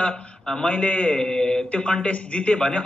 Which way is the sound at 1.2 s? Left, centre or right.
Centre.